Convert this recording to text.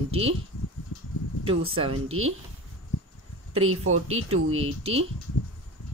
270, 340, 280.